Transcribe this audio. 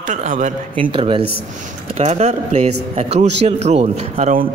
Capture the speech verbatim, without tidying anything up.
Quarter hour intervals. Radar plays a crucial role around.